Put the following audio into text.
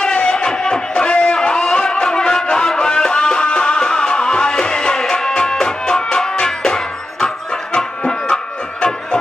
गए हो तुम घबराए।